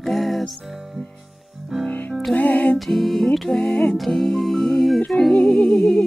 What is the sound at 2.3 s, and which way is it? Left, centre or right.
Music, left.